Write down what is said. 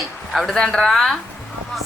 அப்படிதான்றா?